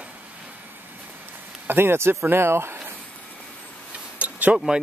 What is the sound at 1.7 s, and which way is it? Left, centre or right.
Speech, right.